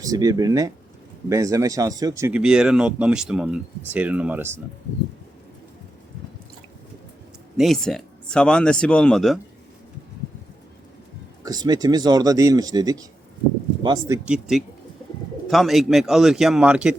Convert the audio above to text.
Hepsi birbirine benzeme şansı yok. Çünkü bir yere notlamıştım onun seri numarasını. Neyse, sabah nasip olmadı. Kısmetimiz orada değilmiş dedik. Bastık gittik. Tam ekmek alırken market